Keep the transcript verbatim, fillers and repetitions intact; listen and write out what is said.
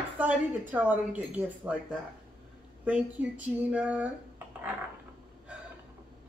Excited to tell I don't get gifts like that. Thank you, Gina.